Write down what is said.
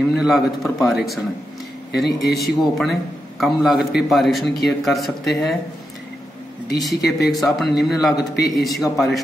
निम्न लागत पर पारेषण, यानी एसी को अपन कम लागत पे पारेषण किया कर सकते हैं। डीसी के अपेक्षा अपन निम्न लागत पे एसी का पारेषण।